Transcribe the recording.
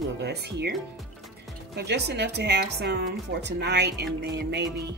Of us here. So just enough to have some for tonight, and then maybe